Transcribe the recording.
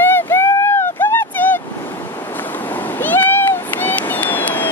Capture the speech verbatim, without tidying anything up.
Girl, come on, Tig. Yes, Sydney.